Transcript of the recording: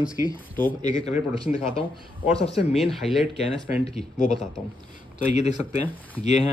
की। तो एक एक करके प्रोडक्शन दिखाता हूँ और सबसे मेन हाईलाइट क्या है ना इस पैंट की वो बताता हूँ। तो ये देख सकते हैं, ये है।